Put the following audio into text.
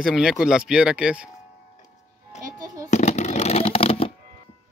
Ese muñeco, las piedras, ¿qué es? Este es los.